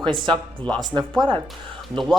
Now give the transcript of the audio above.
Рухайся, власне, вперед. Ну,